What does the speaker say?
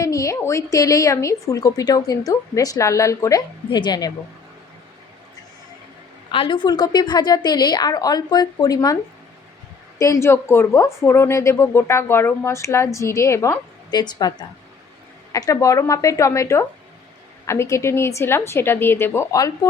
নিয়ে ওই তেলেই আমি ফুলকপিটাও কিন্তু বেশ লাল লাল করে ভেজে নেব। আলু ফুলকপি ভাজা তেলেই আর অল্প এক পরিমাণ তেল যোগ করব। ফোড়নে দেব গোটা গরম মশলা, জিরে এবং তেজপাতা। একটা বড় মাপের টমেটো আমি কেটে নিয়েছিলাম, সেটা দিয়ে দেব। অল্প।